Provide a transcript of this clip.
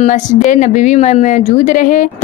मस्जिद नबवी में मौजूद रहे।